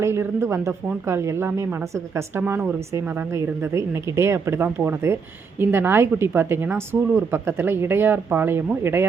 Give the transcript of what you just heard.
காலையிலிருந்து வந்த phone call எல்லாமே மனசுக்கு கஷ்டமான ஒரு விஷயமா தாங்க இருந்தது. இன்றைக்கி டே அப்படி தான் போனது. இந்த நாய்க்குட்டி பார்த்தீங்கன்னா சூலூர் பக்கத்தில் இடையார் பாளையமும் இடையார்.